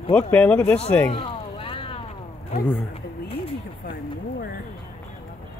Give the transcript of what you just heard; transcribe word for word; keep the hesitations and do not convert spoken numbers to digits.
Look, Ben, look at this thing. Oh, wow. I believe you can find more.